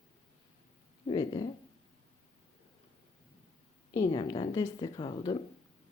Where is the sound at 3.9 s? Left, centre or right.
Centre.